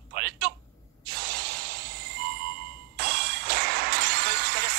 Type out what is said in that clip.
발동! 이걸 기다렸어.